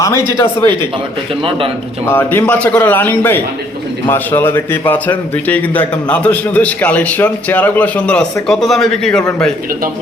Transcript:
আমি যেটা আছে ভাই, এটা কি? বামেরটা হচ্ছে নর, ডানেরটা হচ্ছে মাদি। ডিম বাচ্চা করে রানিং ভাই? 100% ডিম। মাশাআল্লাহ, দেখতেই পাচ্ছেন দুইটাই কিন্তু একদম নাদুস নুদুস কালেকশন, চেহারাগুলো সুন্দর আছে। কত দামে বিক্রি করবেন ভাই? এটার দাম?